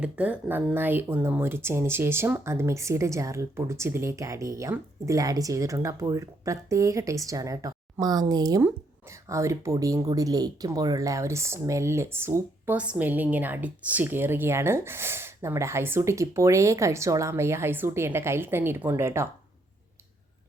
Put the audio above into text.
എടുത്ത് നന്നായി ഒന്ന് മൊരിച്ചതിന് ശേഷം അത് മിക്സിയുടെ ജാറിൽ പൊടിച്ച് ഇതിലേക്ക് ആഡ് ചെയ്യാം. ഇതിൽ ആഡ് ചെയ്തിട്ടുണ്ട്. അപ്പോൾ ഒരു പ്രത്യേക ടേസ്റ്റാണ് കേട്ടോ. മാങ്ങയും ആ ഒരു പൊടിയും കൂടി ലയിക്കുമ്പോഴുള്ള ആ ഒരു smell, super smell ഇങ്ങനെ അടിച്ച് കയറുകയാണ്. നമ്മുടെ ഹൈസൂട്ടിക്ക് ഇപ്പോഴേ കഴിച്ചോളാം വയ്യ. ഹൈസൂട്ടി എന്റെ കയ്യിൽ തന്നെ ഇരിപ്പുണ്ട് കേട്ടോ.